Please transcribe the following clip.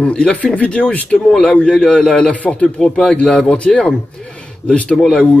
Il a fait une vidéo justement là où il y a eu la forte propague là avant-hier. Là justement là où